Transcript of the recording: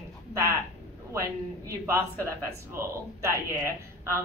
That when you busked at that festival that year,